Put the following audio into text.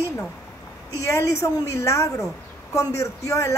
Vino. Y Él hizo un milagro, convirtió el